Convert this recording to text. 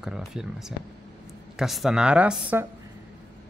Ancora la firma, sì. Kastanaras.